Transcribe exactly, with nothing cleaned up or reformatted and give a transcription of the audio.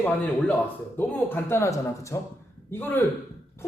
바늘이 올라왔어요. 너무 간단하잖아, 그쵸? 이거를.